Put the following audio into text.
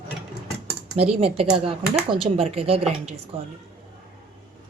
మరీ మెత్తగా కాకుండా కొంచెం బరకగా గ్రైండ్ చేసుకోవాలి.